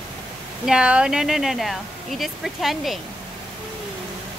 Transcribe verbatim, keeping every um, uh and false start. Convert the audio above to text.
No, no, no, no, no. You're just pretending.